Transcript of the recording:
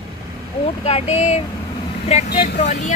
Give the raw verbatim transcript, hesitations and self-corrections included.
ऊँट गाडे, ट्रैक्टर ट्रॉलियाँ।